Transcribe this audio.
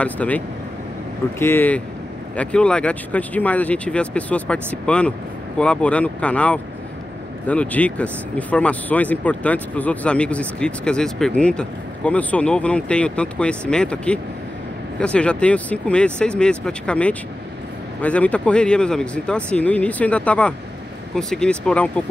Também, porque é aquilo lá, é gratificante demais a gente ver as pessoas participando, colaborando com o canal, dando dicas, informações importantes para os outros amigos inscritos que às vezes perguntam. Como eu sou novo, não tenho tanto conhecimento aqui, porque assim, eu já tenho 5 meses, 6 meses praticamente, mas é muita correria, meus amigos. Então assim, no início eu ainda estava conseguindo explorar um pouco.